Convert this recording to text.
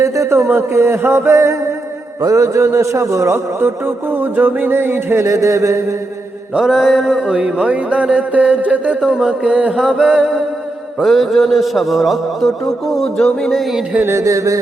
যেতে তোমাকে হবে, প্রয়োজন সব রক্তটুকু জমিনেই ঢেলে দেবে। লড়াইয়ের ওই ময়দানেতে যেতে তোমাকে হবে, প্রয়োজন সব রক্তটুকু জমিনেই ঢেলে দেবে।